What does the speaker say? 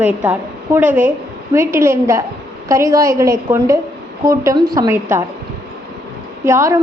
வைத்தார். கூடவே வீட்டிலிருந்த கறிகாய்களைக் கொண்டு கூட்டும் சமைத்தார். யாரும்.